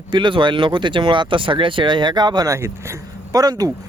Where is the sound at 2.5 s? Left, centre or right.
Right.